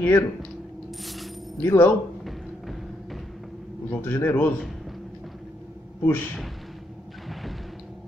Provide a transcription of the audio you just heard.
Dinheiro. Milão. O jogo tá generoso. Puxa.